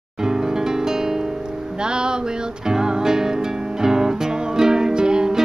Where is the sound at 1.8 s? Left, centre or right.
Right.